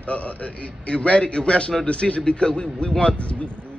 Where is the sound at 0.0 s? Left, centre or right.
Left.